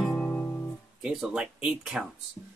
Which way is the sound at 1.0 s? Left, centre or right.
Centre.